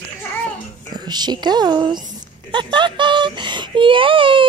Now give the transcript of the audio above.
There she goes. Yay!